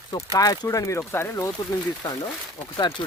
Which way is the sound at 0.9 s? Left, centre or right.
Left.